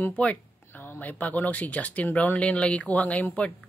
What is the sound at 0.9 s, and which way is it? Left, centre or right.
Speech, left.